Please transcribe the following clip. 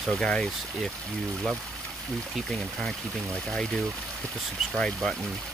So guys, if you love reefkeeping and pond keeping like I do, hit the subscribe button.